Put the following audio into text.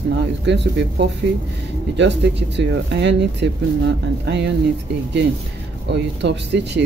Now it's going to be puffy. You just take it to your ironing table now and iron it again, or you top stitch it.